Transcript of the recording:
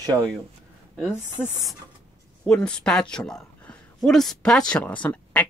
Show you. This is wooden spatula. Wooden spatula is an